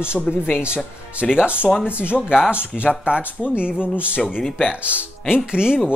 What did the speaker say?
De sobrevivência. Se liga só nesse jogaço que já está disponível no seu Game Pass. É incrível.